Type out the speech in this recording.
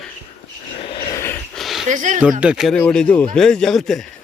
ದೊಡ್ಡ ಕೆರೆ ಹೊಡೆದು, ಹೇ ಜಾಗ್ರತೆ.